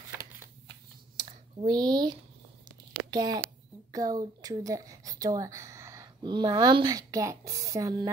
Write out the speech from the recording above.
We go to the store. Mom gets some.